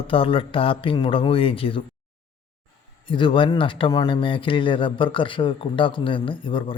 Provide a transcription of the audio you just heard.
Tapping മുടങ്ങുകയും ചെയ്തു. ഇത് വൻ നഷ്ടമാണ് മേഖലയിലെ റബ്ബർ കർഷകർക്കുണ്ടാക്കുന്നതെന്ന് ഇവർ പറയുന്നു.